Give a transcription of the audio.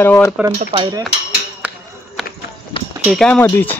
वरपर्यंत पायऱ्या. हे काय मधीच.